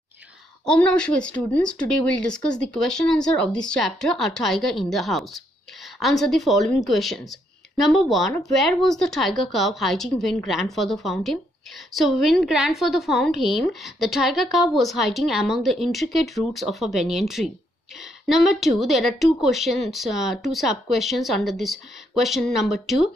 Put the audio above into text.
Om Namah Shivaya students, today we'll discuss the question answer of this chapter, A Tiger in the House. Answer the following questions. Number 1, where was the tiger cub hiding when grandfather found him? So when grandfather found him, the tiger cub was hiding among the intricate roots of a banyan tree. Number 2, there are two questions, two sub-questions under this question number 2.